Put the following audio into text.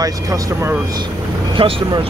Customers.